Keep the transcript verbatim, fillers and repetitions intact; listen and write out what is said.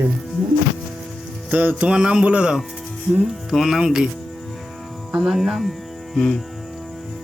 তো তোমার নাম বলে দাও। হুম। তোমার নাম কি? আমার নাম হুম।